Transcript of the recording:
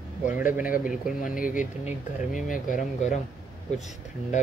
Bournvita पीने का बिल्कुल मन नहीं, क्योंकि इतनी गर्मी में गरम गरम कुछ ठंडा।